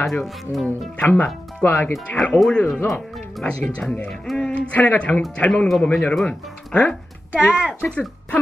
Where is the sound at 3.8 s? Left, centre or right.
Centre.